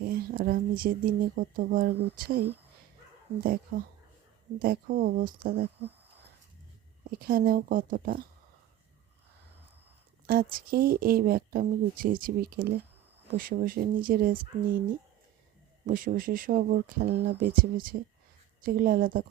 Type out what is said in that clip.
আর আমি যে দিনে কতবার গুছাই, দেখো দেখো অবস্থা দেখো, এখানেও কতটা। আজকেই এই ব্যাগটা আমি গুছিয়েছি বিকেলে, বসে বসে নিজে রেস্ট নিইনি, বসে বসে সব ওর খেলনা বেছে বেছে যেগুলো আলাদা।